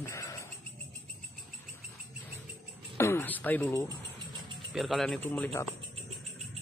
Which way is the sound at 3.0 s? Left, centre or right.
Centre.